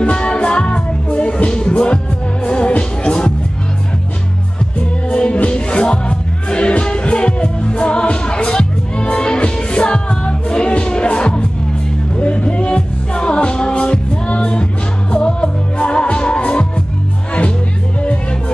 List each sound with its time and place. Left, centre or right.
0.0 s music: left
5.1 s music: left